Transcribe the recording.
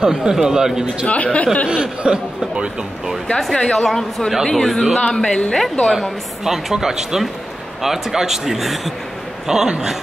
Kameralar gibi çekiyor. Doydum, doydum. Gerçekten yalan söylediğin yüzünden belli. Doymamışsın. Tam çok açtım. Artık aç değilim. Tamam mı?